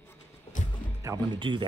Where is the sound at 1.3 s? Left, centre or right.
Right.